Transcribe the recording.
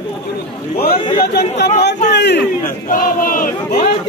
Bharatiya Janata party.